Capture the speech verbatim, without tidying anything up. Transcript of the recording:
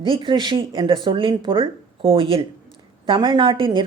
தீக்ரிஷி என்ற சொல்லின் பொருள் கோயில். தமிழ்நாட்டின்.